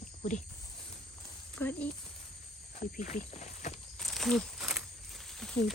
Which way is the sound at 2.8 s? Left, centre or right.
Left.